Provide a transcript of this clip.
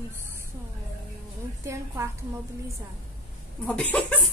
Um sonho. Ter um quarto mobilizado. Mobilizado.